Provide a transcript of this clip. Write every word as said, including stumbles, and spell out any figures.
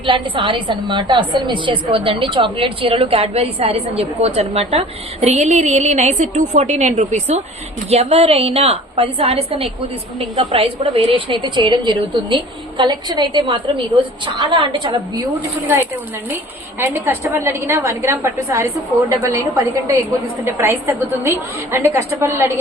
ఇట్లాంటి సారీస్ అన్నమాట అస్సలు మిస్ చేసుకోవద్దండి చాక్లెట్ చీరలు క్యాడ్బరీ సారీస్ అని చెప్పుకోవచ్చు అనమాట really really nice two forty nine rupees ఎవరైనా పది సారీస్ కన్నా ఎక్కువ తీసుకుంటే ఇంకా ప్రైస్ కూడా వేరియేషన్ అయితే చేయడం జరుగుతుంది కలెక్షన్ అయితే మాత్రం ఈ రోజు చాలా అంటే చాలా బ్యూటిఫుల్ గా అయితే ఉందండి అండ్ కస్టమర్లు అడిగిన వన్ గ్రామ్ పట్టు సారీస్ four double nine పది కంటే ఎక్కువ తీసుకుంటే ప్రైస్ తగ్గుతుంది అండ్ కస్టమర్లు అడిగిన.